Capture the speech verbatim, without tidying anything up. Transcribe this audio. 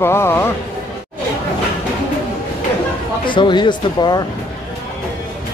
Bar. So here's the bar.